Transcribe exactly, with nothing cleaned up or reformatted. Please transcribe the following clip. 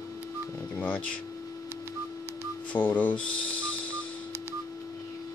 Pretty much. Photos.